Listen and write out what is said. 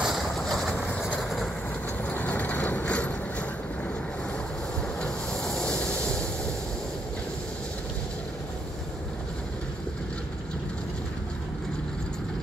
(no speech)